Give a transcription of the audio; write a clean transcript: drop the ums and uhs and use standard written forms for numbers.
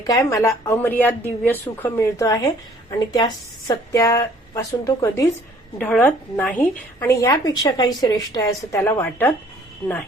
काय, मला अमर्याद दिव्य सुख मिळतं आहे आणि त्या सत्यापासून तो कधीच ढळत नाही आणि ह्यापेक्षा काही श्रेष्ठ आहे असं त्याला वाटत नाही.